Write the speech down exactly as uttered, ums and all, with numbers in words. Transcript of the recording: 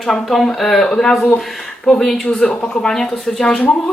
Zobaczyłam tą e, od razu po wyjęciu z opakowania, to stwierdziłam, że mam ochotę.